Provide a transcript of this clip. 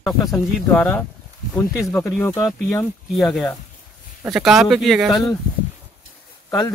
Doctor Sanjeev द्वारा 29 बकरियों का पीएम किया गया। अच्छा, कहाँ पे किया गया? कल।